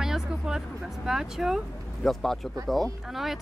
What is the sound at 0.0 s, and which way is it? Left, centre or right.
Vehicle, centre.